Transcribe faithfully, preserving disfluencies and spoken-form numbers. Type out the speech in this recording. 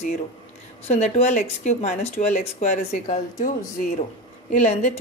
Zero. So இந்த twelve x cube minus twelve x square is equal to zero. இதுலேருந்து.